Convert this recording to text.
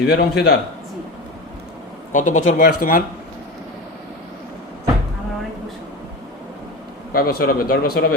জিভের অংশীদার? জি। কত বছর বয়স তোমার? আমার অনেক বছর। কয় বছর হবে? 10 বছর হবে?